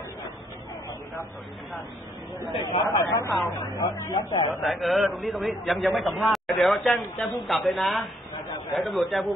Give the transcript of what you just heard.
แล้วแต่ ตรงนี้ยังไม่สัมภาษณ์เดี๋ยวแจ้งผู้กำกับเลยนะ เดี๋ยวตำรวจแจ้งผู้